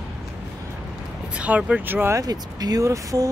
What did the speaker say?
It's Harbor Drive. It's beautiful.